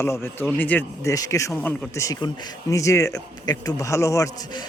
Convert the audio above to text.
হবে। তো নিজের দেশকে সম্মান করতে শিখুন, নিজে একটু ভালো হওয়ার।